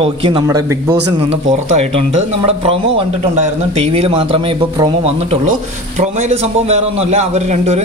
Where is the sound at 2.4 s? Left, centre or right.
Centre.